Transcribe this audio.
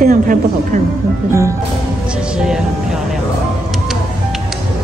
这样拍不好看。嗯，这只也很漂亮。